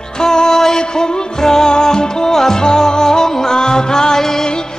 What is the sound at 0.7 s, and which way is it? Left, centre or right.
Music, left.